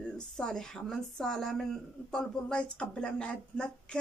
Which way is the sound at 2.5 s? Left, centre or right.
Left.